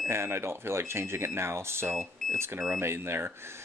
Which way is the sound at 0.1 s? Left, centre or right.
Right.